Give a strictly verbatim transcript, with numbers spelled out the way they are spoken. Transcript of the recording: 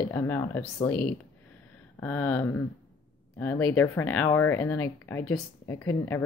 Amount of sleep. Um, I laid there for an hour, and then I, I just, I couldn't ever.